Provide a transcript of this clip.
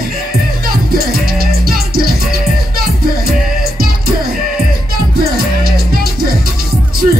Dante, Dante, Dante, Dante, Dante, Dante. 3.